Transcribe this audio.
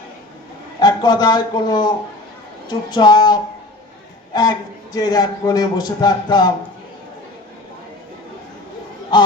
এক কথায় কোনো চুপচাপ এক কোণে বসে থাকতাম।